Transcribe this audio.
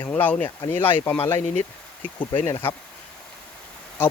ของเราเนี่ยอันนี้ไร่ประมาณไร่นิดๆที่ขุดไว้เนี่ยนะครับ เอา